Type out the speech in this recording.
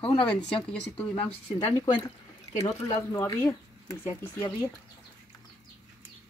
Fue una bendición que yo sí tuve mangos y sin darme cuenta que en otros lados no había. Y si aquí sí había.